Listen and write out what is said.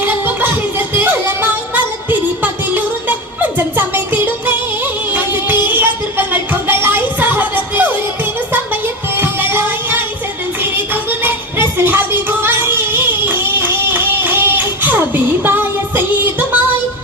ബഹജത്ത്. ഫലമായി നലത്തിരി പതിലുറുന്ന മഞ്ചം ചമയത്തിടുന്നേ. അതിർപ്പങ്ങൾ പുകളായി സഹബത്ത്. ഒരുത്തിനു സമയത്ത് പുകളായി ആയിഷത്തും ചിരി തൂകുന്നേ റസൂൽ ഹബീബുമായി. ഹബീബായ സയ്യിദുമായി.